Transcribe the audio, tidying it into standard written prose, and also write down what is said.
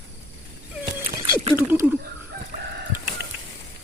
Duh, duh, duh, duh.